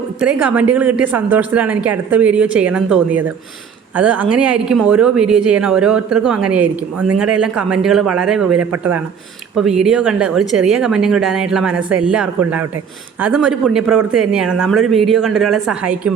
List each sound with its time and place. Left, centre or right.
0.2 s a woman's voice: centre